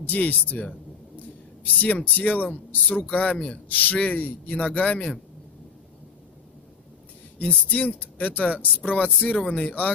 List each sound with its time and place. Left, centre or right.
0.0 s speech: left
1.1 s a sound: left
2.1 s a man's voice: left
7.3 s a man's voice: left